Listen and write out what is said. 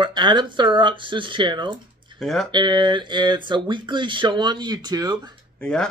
Adam Thurrock's channel. Yeah. And it's a weekly show on YouTube. Yeah.